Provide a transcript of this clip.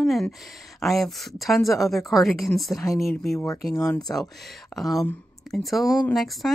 And I have tons of other cardigans that I need to be working on. So until next time.